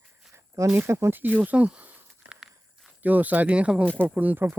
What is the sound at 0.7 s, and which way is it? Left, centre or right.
Speech, right.